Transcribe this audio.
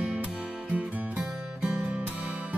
(no speech)